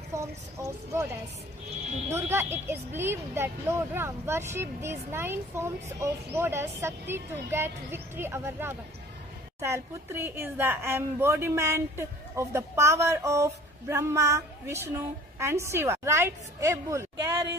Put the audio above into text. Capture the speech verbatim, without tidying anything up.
Forms of goddess Durga. It is believed that Lord Ram worshipped these nine forms of goddess Shakti to get victory over Ravan. Shailputri is the embodiment of the power of Brahma, Vishnu and Shiva. Rides a bull, carries